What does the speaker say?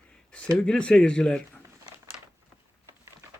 Sevgili seyirciler.